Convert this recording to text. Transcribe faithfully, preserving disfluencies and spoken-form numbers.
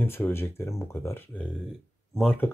Benim söyleyeceklerim bu kadar. E, marka